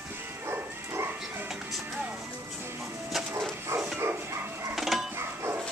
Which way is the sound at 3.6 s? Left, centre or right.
Right.